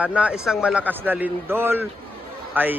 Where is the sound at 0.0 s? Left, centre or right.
Centre.